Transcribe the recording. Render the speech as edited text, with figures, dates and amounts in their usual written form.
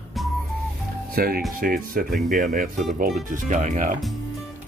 So you can see it's settling down now, so the voltage is going up.